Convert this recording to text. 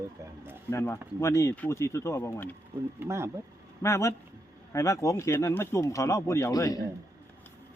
กันละ นั่นวะวันนี้ปู่ศรีสุโธบ่วัน คุณมาเบิด มาเบิดให้ว่าของเขตนั้นมาจุ่มเขาเล่าผู้เดียวเลย เออ